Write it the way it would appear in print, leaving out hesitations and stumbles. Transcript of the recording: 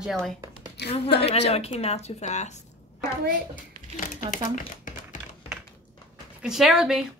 Jelly. Mm-hmm, I know it came out too fast. Chocolate. Want some? You can share with me.